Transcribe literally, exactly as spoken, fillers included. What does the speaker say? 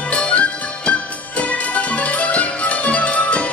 (no speech)